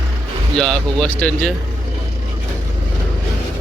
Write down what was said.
જો આખું bus stand છે.